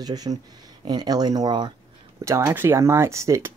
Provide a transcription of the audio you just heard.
Edition, and LA Noire, which I might stick.